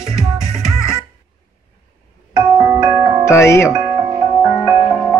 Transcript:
Tá aí, ó.